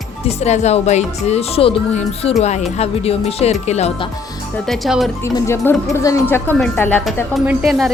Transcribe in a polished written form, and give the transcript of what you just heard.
तिसऱ्या जाऊबाईची शोध मोहीम सुरू आहे, हा व्हिडिओ मी शेअर केला होता. तर त्याच्यावरती म्हणजे भरपूर जणींच्या कमेंट आल्या. आता त्या कमेंट येणार.